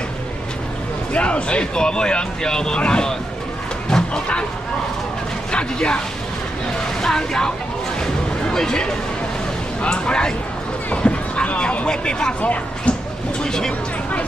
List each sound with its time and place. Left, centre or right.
1.1 s speech: left
3.9 s a sound: left
5.5 s speech: left
8.5 s speech: centre
12.4 s speech: left
13.4 s speech: centre